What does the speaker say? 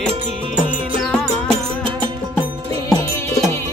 কি না।